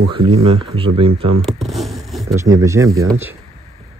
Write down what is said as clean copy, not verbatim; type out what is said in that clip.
Uchylimy, żeby im tam też nie wyziębiać.